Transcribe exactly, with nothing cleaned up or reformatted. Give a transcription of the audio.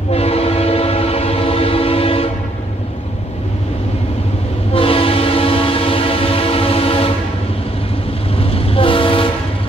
(no speech)